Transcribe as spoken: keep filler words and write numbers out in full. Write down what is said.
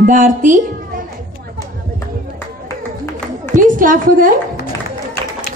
Darti. Please clap for them.